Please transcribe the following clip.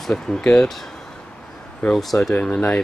It's looking good. We're also doing the nave.